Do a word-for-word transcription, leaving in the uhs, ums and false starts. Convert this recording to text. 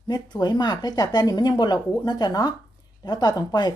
เม็ดสวยมากเลยจ้ะแต่นี่มันยังบ่ละอุเนาะจ้ะเนาะแล้วต่อต้องปล่อย